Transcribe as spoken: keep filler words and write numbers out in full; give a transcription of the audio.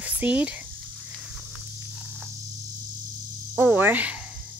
Seed or.